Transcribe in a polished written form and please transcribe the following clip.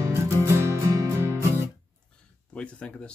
The way to think of this